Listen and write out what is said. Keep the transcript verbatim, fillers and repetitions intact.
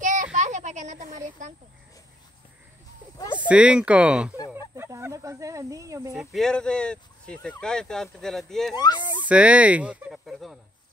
Qué despacio para que no te marees tanto. Cinco. Te está dando consejo el niño, mira. Si pierde, si se cae antes de las diez, Seis. Otra persona.